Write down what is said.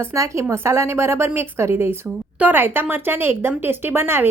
નાખી મસાલાને બરાબર મિક્સ કરી દઈશું. તો રાયતા મરચાંને એકદમ ટેસ્ટી બનાવે.